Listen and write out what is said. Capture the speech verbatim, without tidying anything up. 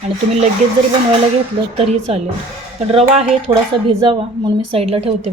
आणि तुम्ही लगेच जरी बनवायला घेतलं तरीही चालेल, पण रवा आहे थोडासा भिजावा म्हणून मी साईडला ठेवते.